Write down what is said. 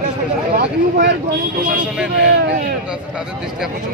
প্রশাসনের নেতৃবৃন্দ আছে, তাদের দৃষ্টি আকর্ষণ।